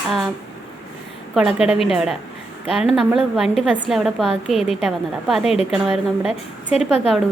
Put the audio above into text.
കൊളക്കടവിന്റെ അവിടെ. കാരണം നമ്മൾ വണ്ടി ഫസ്റ്റിൽ അവിടെ പാർക്ക് ചെയ്തിട്ടാണ് വന്നത്. അപ്പോൾ അത് എടുക്കണമായിരുന്നു. നമ്മുടെ ചെരുപ്പൊക്കെ അവിടെ.